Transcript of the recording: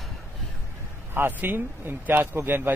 आसिम इम्तियाज को गेंदबाजी।